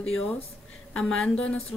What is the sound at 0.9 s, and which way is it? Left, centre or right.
Speech, centre.